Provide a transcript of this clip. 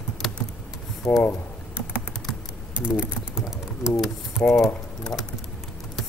For loop ເນາະ loop for ເນາະ.